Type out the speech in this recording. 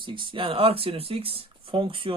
X. Yani arcsinüs x fonksiyon.